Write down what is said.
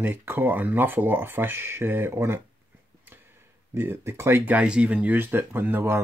They caught an awful lot of fish on it. The Clyde guys even used it when they were